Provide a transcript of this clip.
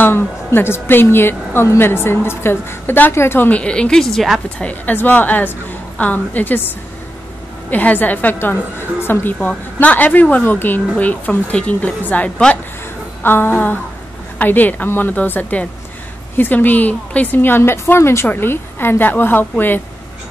Not just blaming it on the medicine, just because the doctor had told me it increases your appetite, as well as it has that effect on some people. Not everyone will gain weight from taking glipizide, but I did. I'm one of those that did. He's going to be placing me on metformin shortly, and that will help with